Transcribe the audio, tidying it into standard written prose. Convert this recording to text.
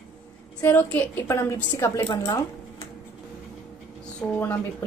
சரி, ஓகே, இப்போ நம்ம லிப்ஸ்டிக் அப்ளை பண்ணலாம். ஸோ நம்ம இப்போ